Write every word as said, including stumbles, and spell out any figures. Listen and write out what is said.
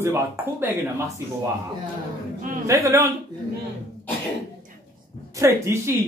Baqhubeke namasiko wabo. Seyizwe leyo nto? Tradition.